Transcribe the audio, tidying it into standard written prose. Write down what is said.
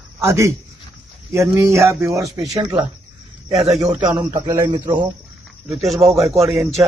आधी यांनी ह्या बेवारस पेशंटला या जागेवरती आणून टाकलेला आहे. मित्र हो, रितेश भाऊ गायकवाड यांच्या.